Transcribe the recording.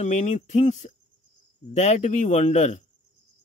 Many things that we wonder.